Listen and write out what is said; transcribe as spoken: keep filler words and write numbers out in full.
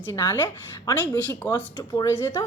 নাহলে অনেক বেশি কস্ট পড়ে যেত।